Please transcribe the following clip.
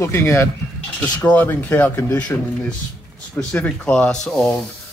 Looking at describing cow condition in this specific class of